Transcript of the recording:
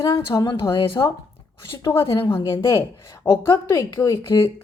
S랑 점은 더해서 90도가 되는 관계인데 억각도 있고.